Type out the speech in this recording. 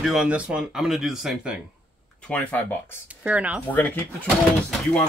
Do on this one, I'm going to do the same thing. 25 bucks. Fair enough. We're going to keep the tools. You want